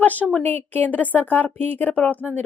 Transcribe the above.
വർഷം മുന്നേ കേന്ദ്ര സർക്കാർ ഭീകരപ്രവർത്തന.